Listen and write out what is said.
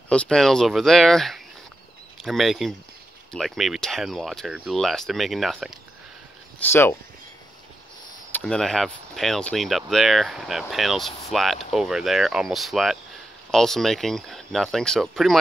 Those panels over there are making like maybe 10 watts or less. They're making nothing. So, and then I have panels leaned up there, and I have panels flat over there, almost flat, also making nothing. So pretty much.